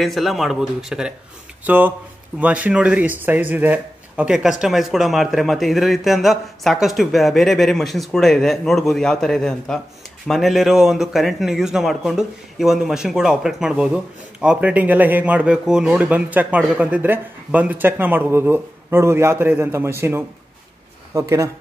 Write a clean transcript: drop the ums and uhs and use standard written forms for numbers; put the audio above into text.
ಎಲ್ಲ ಮಾಡ್ಬೋದು ವೀಕ್ಷಕರೇ. ಸೊ ಮಷಿನ್ ನೋಡಿದರೆ ಇಷ್ಟು ಸೈಜ್ ಇದೆ. ಓಕೆ, ಕಸ್ಟಮೈಸ್ ಕೂಡ ಮಾಡ್ತಾರೆ. ಮತ್ತು ಇದರ ರೀತಿಯಿಂದ ಸಾಕಷ್ಟು ಬೇರೆ ಬೇರೆ ಮಷಿನ್ಸ್ ಕೂಡ ಇದೆ, ನೋಡ್ಬೋದು ಯಾವ ಥರ ಇದೆ ಅಂತ. ಮನೆಯಲ್ಲಿರೋ ಒಂದು ಕರೆಂಟ್ನ ಯೂಸ್ನ ಮಾಡಿಕೊಂಡು ಈ ಒಂದು ಮಷಿನ್ ಕೂಡ ಆಪ್ರೇಟ್ ಮಾಡ್ಬೋದು. ಆಪ್ರೇಟಿಂಗ್ ಎಲ್ಲ ಹೇಗೆ ಮಾಡಬೇಕು ನೋಡಿ ಬಂದು ಚೆಕ್ ಮಾಡಬೇಕು ಅಂತಿದ್ರೆ ಬಂದು ಚೆಕ್ನ ಮಾಡ್ಬೋದು. ನೋಡ್ಬೋದು ಯಾವ ಥರ ಇದೆ ಅಂತ ಮಷೀನು. ಓಕೆನಾ?